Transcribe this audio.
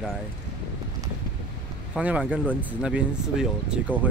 来，方向盘跟轮子那边是不是有结构会？